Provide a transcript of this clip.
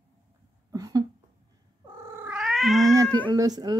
Maunya dielus-elus.